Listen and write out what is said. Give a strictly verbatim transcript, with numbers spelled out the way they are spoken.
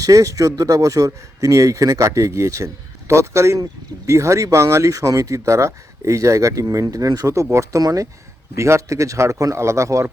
শেষ চোদ্দোটা বছর তিনি এইখানে কাটিয়ে গিয়েছেন। তৎকালীন বিহারি বাঙালি সমিতির দ্বারা এই জায়গাটি মেনটেনেন্স হতো। বর্তমানে বিহার থেকে ঝাড়খণ্ড আলাদা হওয়ার।